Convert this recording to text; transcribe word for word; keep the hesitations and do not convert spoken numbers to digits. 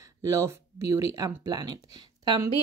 Love, Beauty and Planet. También.